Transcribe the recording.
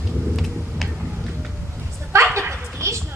Ступайте педагогічну.